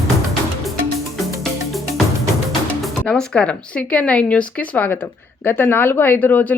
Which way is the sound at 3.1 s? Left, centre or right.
Centre.